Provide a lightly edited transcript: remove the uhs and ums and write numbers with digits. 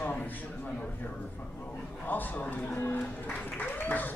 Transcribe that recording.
Is sitting right over here in the front row. Also, the